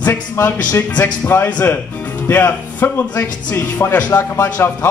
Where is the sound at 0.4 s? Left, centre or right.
Left.